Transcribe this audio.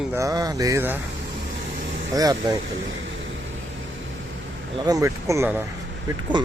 ఉందా లేదా అదే అర్థమవుతుంది. అలారం పెట్టుకున్నానా? పెట్టుకున్నా.